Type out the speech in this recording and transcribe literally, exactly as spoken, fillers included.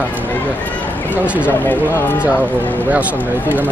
行李嘅。咁今次就冇啦，咁就比較順利啲咁啊。